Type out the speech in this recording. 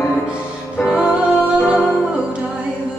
Pro diver.